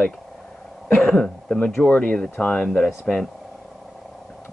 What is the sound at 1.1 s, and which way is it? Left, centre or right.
Speech, centre.